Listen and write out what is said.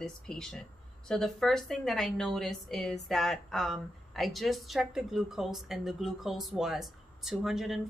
This patient. So the first thing that I noticed is that I just checked the glucose and the glucose was 200.